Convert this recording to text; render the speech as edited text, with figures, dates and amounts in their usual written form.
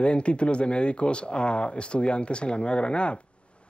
Den títulos de médicos a estudiantes en la Nueva Granada.